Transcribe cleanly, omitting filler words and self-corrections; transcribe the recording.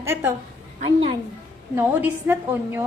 Ito. Onion. No, this is not onion.